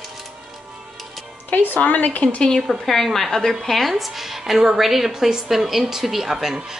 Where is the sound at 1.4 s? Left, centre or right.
Left.